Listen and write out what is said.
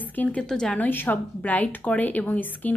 স্কিনকে তো জানোই সব ব্রাইট করে এবং স্কিন।